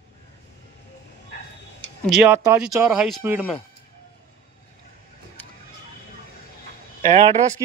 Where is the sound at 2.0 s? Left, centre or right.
Centre.